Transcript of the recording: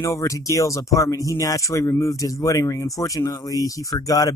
Over to Gail's apartment, he naturally removed his wedding ring. Unfortunately, he forgot.